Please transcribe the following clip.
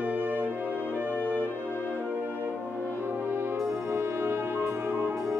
(no speech)